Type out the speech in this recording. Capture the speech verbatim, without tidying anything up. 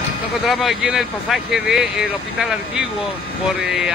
Nos encontramos aquí en el pasaje del Hospital Antiguo por eh,